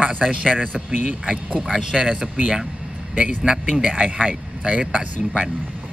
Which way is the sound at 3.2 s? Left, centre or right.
Right.